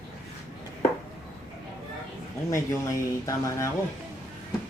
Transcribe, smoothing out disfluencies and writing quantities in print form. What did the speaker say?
Ay, medyo may tama na ako.